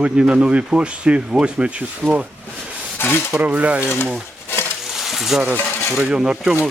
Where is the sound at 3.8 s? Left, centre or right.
Left.